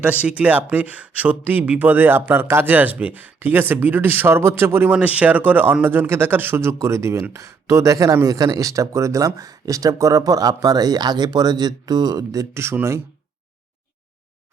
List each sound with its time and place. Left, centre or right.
0.0 s speech: centre; by 4.9 s right
4.9 s speech: centre; by 12.5 s right